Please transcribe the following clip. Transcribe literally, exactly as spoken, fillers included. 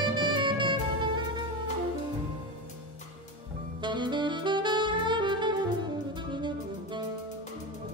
(no speech)